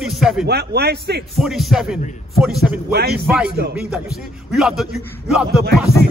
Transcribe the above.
47. Why 6? 47. 47. We're divided, meaning that, you see, you have the passage.